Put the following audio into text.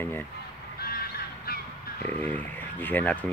Dzisiaj na tym.